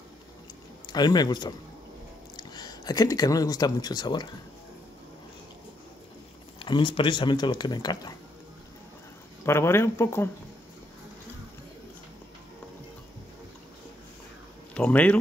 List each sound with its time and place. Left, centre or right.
0.8 s speech: centre
6.6 s speech: left
9.4 s speech: centre
14.7 s speech: centre